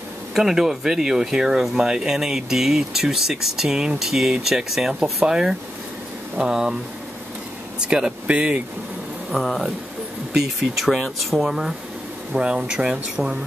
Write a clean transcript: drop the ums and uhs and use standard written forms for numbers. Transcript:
Gonna do a video here of my NAD 216 THX amplifier. It's got a big beefy transformer, round transformer.